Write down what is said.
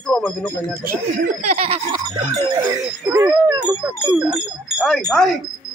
இன்னும் கொஞ்ச நேரத்துல. ஏய் ஏய்.